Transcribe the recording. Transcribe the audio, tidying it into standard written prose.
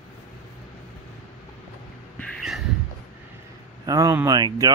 Oh my god.